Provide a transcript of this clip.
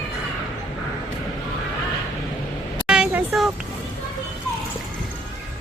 แสนสุข.